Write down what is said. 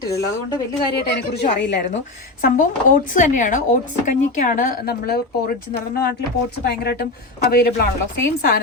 അതുകൊണ്ട് വലിയ കാര്യമായിട്ട് അതിനെക്കുറിച്ച് അറിയില്ലായിരുന്നു. സംഭവം ഓട്സ് തന്നെയാണ്. ഓട്സ് കഞ്ഞിക്കാണ് നമ്മൾ പോറിഡ്ജ് എന്ന് പറയുന്നത്. നമ്മുടെ നാട്ടിൽ പോട്ട്സ് ഭയങ്കരമായിട്ടും അവൈലബിൾ ആണല്ലോ. സെയിം സാധനം.